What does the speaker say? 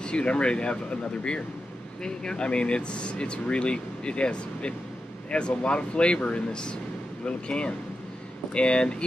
Shoot, I'm ready to have another beer. There you go. I mean, it has a lot of flavor in this little can. And